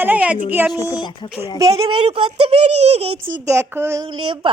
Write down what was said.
আজকে আমি বেরু বেরু করতে বেরিয়ে গেছি, দেখো।